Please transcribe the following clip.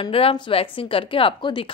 Under arms waxing करके आपको दिखा।